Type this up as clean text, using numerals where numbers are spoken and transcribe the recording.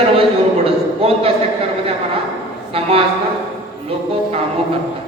Wise वर पडस, कोणता सेक्टरमध्ये हमारा समाजना लोक कामो करतात.